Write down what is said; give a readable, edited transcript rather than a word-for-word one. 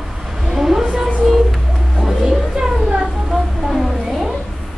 この写真、おじいちゃんが撮ったのね。